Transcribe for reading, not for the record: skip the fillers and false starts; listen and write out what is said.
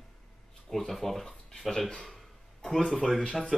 Kurz davor, wahrscheinlich kurz bevor diese Schatz zu